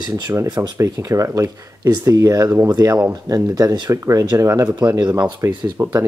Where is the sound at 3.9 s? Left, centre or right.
Right.